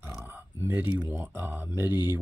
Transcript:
MIDI